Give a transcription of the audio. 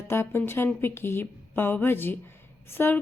आता आपण छानपैकी ही पावभाजी सर्व.